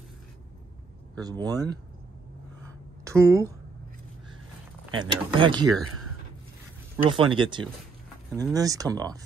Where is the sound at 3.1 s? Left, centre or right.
Centre.